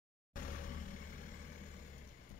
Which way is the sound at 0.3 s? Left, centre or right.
Left.